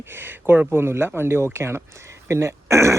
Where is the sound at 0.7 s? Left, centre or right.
Right.